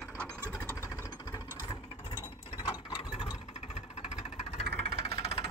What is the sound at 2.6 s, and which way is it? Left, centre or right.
Vehicle, left.